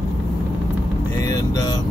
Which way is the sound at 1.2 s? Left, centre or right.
Centre.